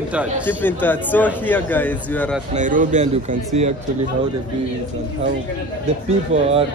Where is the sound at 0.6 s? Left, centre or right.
Centre.